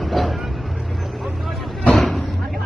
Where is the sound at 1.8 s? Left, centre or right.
Left.